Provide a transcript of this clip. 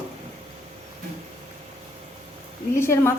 ইলিশের মাথা।